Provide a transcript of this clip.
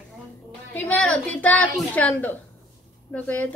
Primero, si estás escuchando lo que yo.